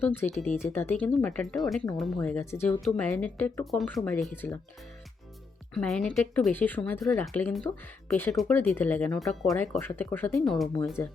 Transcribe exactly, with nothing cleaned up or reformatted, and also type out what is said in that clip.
City দিয়েছি, তাতেই কিন্তু মাটনটা অনেক নরম হয়ে গেছে। যেহেতু ম্যারিনেটটা একটু কম সময় রেখেছিলাম, ম্যারিনেটটা একটু বেশি সময় ধরে রাখলে কিন্তু প্রেশার কুকারে দিতে লাগে না, ওটা কড়াই কষাতে কষাতেই নরম হয়ে যায়।